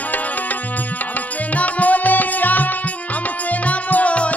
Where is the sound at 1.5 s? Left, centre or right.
Left.